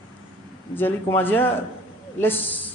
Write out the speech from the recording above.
Li dir li, koumadir, les